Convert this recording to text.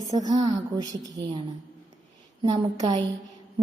പെസഹ ആഘോഷിക്കുകയാണ്. നമുക്കായി.